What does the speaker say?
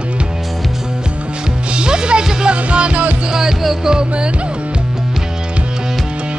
Moet een beetje vlugger gaan als ze eruit wil komen.